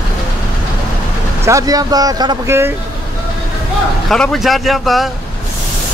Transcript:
Charge ఎంత కడపకి? Kadapa charge ఎంత?